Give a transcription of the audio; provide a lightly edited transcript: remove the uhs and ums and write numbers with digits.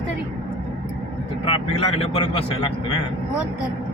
तरी. ट्रॅफिक लागल्या परत बसायला लागतं ना. हो तर.